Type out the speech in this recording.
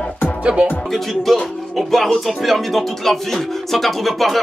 C'est bon. Que tu dors, on barre sans permis dans toute la ville. 180 par heure.